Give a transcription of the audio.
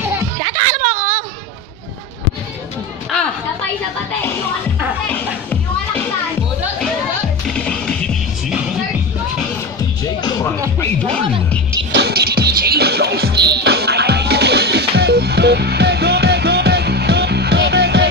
Tatalo mo ako! Ah! Isa pa, te. Yung anak, te. Yung anak na. DJ Idol.